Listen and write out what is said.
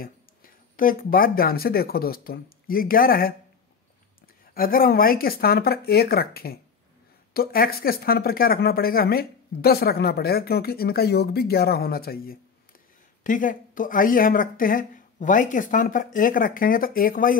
तो एक बात ध्यान से देखो दोस्तों, ये 11 है, अगर हम y के स्थान पर 1 रखें तो x के स्थान पर क्या रखना पड़ेगा हमें, 10 रखना पड़ेगा, क्योंकि इनका योग भी 11 होना चाहिए। ठीक है, तो आइए हम रखते हैं, y के स्थान पर 1 रखेंगे तो 1y।